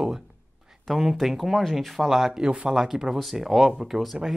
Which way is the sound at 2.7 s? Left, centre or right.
Centre.